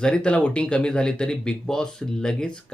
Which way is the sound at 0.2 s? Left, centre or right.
Left.